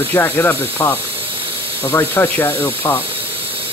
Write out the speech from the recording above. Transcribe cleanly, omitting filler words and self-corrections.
Jack it up, it pop. If I touch that, it'll pop.